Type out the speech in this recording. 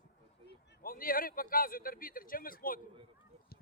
Он вне игры показывает, арбитр, чем вы смотрите?